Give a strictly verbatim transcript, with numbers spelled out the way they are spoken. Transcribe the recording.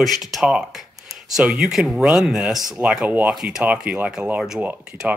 Push to talk. So you can run this like a walkie-talkie, like a large walkie-talkie.